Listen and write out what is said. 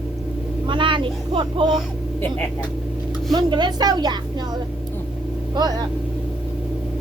มานานี่โคตรโพ มันก็เลยเศร้าอยากเนาะ ก็อะ